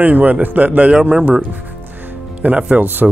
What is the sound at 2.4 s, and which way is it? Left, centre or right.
Speech, right.